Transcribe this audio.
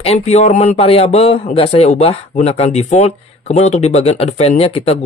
Environment variable nggak saya ubah, gunakan default. Kemudian untuk di bagian advance-nya kita